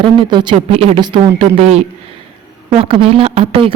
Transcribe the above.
శరణ్యతో చెప్పి ఏడుస్తూ ఉంటుంది. ఒకవేళ అత్తయ్య